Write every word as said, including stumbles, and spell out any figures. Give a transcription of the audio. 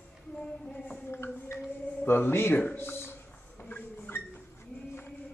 The leaders.